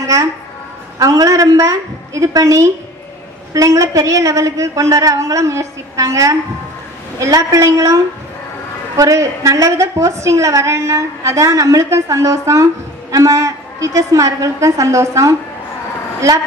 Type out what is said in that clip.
அவங்களும் ரொம்ப இது பண்ணி பிள்ளைங்களை பெரிய லெவலுக்கு கொண்டு வர அவங்களும் முயற்சிக்கிறாங்க. எல்லா பிள்ளைங்களும் ஒரு நல்ல வித போஸ்டிங்கில் வரணும்னு அதான் நம்மளுக்கும் சந்தோஷம், நம்ம டீச்சர்ஸ்மார்களுக்கும் சந்தோஷம். எல்லா.